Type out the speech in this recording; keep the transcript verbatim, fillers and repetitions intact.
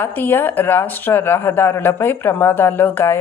జాతీయ, రాష్ట్ర రహదారులపై ప్రమాదాల్లో గాయ.